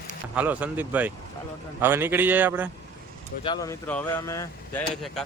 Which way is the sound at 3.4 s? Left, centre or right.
Centre.